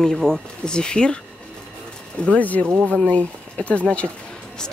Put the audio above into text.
Его зефир глазированный. Это значит